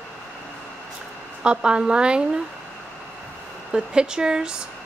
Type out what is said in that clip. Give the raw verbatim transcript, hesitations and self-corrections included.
Up online with pictures.